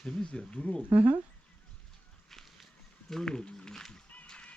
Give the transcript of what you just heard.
Temiz ya, duru oldu. Hı hı. Öyle oldu zaten.